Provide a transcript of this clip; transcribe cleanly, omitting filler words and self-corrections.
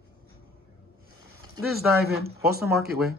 This diving, Boston Market way.